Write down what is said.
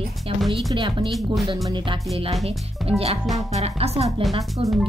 त्यामुळे इकडे आपण एक गोल्डन मणी टाकलेला आहे. म्हणजे आपला आकार असा आपल्याला करून.